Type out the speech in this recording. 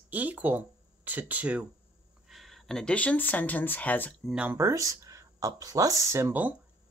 equal to 2. An addition sentence has numbers, a plus symbol,